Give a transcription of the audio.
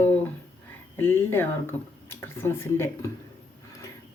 എല്ലാവർക്കും ക്രിസ്മസിന്റെ.